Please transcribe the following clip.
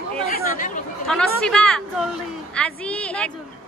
ধনশ্ৰী বা, আজি এক।